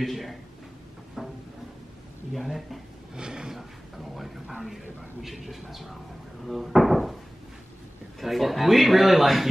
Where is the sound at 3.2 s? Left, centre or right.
Centre.